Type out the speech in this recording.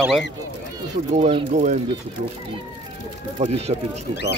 Białe? To są gołębie, cukrówki, 25 sztuka.